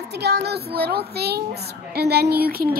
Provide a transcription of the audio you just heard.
Have to get on those little things, and then you can get.